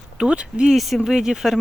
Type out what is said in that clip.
Тут 8 видів.